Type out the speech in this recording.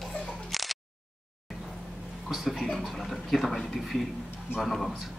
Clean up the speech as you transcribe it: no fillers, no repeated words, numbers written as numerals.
कस्तो फिल हुन्छ होला त? के तपाईँले त्यो फिल गर्नुभएको छ?